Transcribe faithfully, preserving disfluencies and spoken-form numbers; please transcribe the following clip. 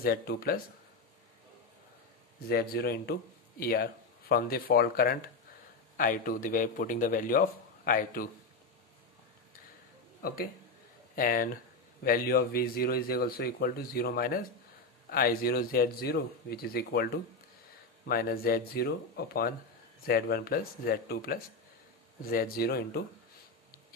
Z two plus Z zero into E R from the fault current I two, the way putting the value of I two. Okay, and value of V zero is also equal to zero minus I zero Z zero, which is equal to minus Z zero upon Z one plus Z two plus Z zero into.